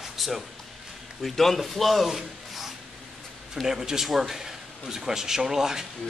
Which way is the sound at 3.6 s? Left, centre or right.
Centre.